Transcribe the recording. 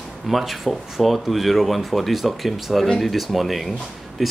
March 4, 2014, this dog came suddenly this morning. This